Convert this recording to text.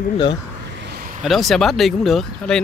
Cũng được. Ở đó xe bus đi cũng được. Ở đây.